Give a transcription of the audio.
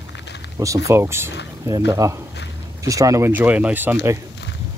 with some folks and just trying to enjoy a nice Sunday.